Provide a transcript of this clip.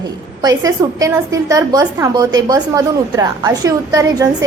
पैसे सुट्टे नसतील तर बस थांबवते, बसमधून उतरा, अशी उत्तरे.